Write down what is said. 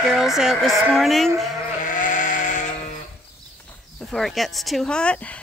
Girls out this morning before it gets too hot.